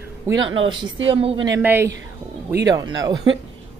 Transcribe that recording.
We don't know if she's still moving in May. We don't know.